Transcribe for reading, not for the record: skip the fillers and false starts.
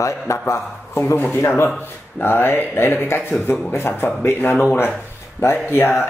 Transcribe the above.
Đấy, đặt vào không rung một tí nào luôn. Đấy, đấy là cái cách sử dụng của cái sản phẩm bệ nano này. Đấy thì.